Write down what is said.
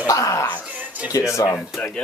Get some.